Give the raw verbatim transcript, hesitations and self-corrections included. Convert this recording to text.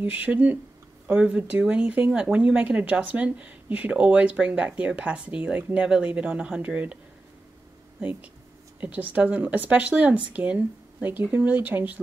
You shouldn't overdo anything. Like when you make an adjustment, you should always bring back the opacity. Like never leave it on a hundred. Like it just doesn't, especially on skin. Like you can really change the